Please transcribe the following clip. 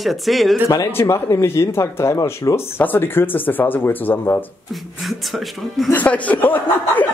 Erzählt. Malenchi macht nämlich jeden Tag dreimal Schluss. Was war die kürzeste Phase, wo ihr zusammen wart? 2 Stunden. 2 Stunden?